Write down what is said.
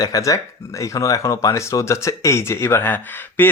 দেখা যাক, এখনো পানির স্রোত যাচ্ছে। এই যে এবার হ্যাঁ পেয়ে।